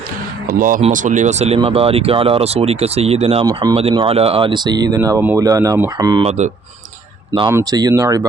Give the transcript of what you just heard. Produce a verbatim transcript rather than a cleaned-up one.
അല്ലാഹുമ്മ സ്വല്ലി വസല്ലിം വബാരിക് അലാ റസൂലിക സയ്യിദിന മുഹമ്മദിൻ വഅലാ ആലി സയ്യിദിന വമൗലാന മുഹമ്മദ്. നാം ചെയ്യുന്ന.